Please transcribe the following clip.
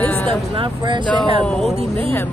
This stuff was not fresh. They had moldy meat.